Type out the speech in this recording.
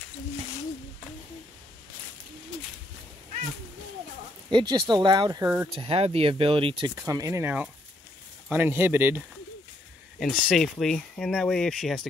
It just allowed her to have the ability to come in and out uninhibited and safely, and that way if she has to